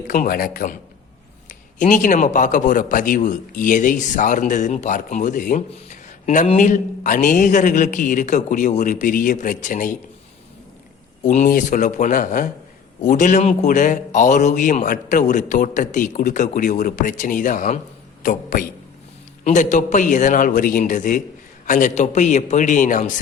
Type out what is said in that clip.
வணக்கம். இன்னைக்கு நம்ம பார்க்க போகிற பதிவு எதை சார்ந்ததுன்னு பார்க்கும்போது, நம்மில் அநேகர்களுக்கு இருக்கக்கூடிய ஒரு பெரிய பிரச்சனை. உண்மையை சொல்லப்போனால் உடலும் கூட ஆரோக்கியம் அற்ற ஒரு தோற்றத்தை கொடுக்கக்கூடிய ஒரு பிரச்சனை தான் தொப்பை. இந்த தொப்பை எதனால் வருகின்றது, அந்த தொப்பை எப்படி நாம்